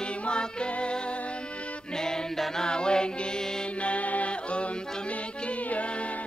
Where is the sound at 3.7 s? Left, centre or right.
Left.